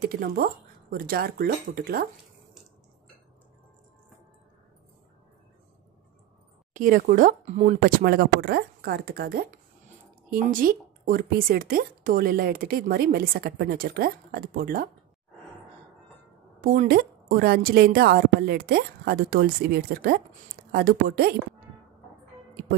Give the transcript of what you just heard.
எடுத்துகிட்டு நம்ம ஒரு ஜாருக்குள்ளே போட்டுக்கலாம். கீரை கூட 3 பச்சை மிளகாய் போடுற காரத்துக்காக. இஞ்சி ஒரு பீஸ் எடுத்து தோல் எல்லாம் எடுத்துகிட்டு இது மாதிரி மெலிசாக கட் பண்ணி வச்சுருக்கிறேன், அது போடலாம். பூண்டு ஒரு 5லேருந்து 6 பல் எடுத்து அது தோல் சீவி எடுத்துருக்கிறேன், அது போட்டு இப்போ.